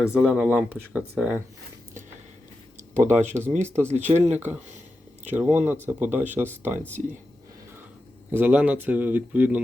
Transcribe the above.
Зелена лампочка — це подача з міста, з лічильника. Червона — це подача з станції. Зелена — це відповідно.